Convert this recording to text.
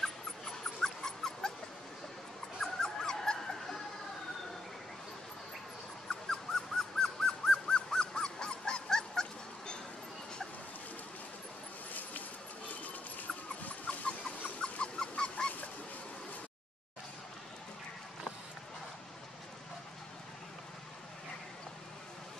(no speech)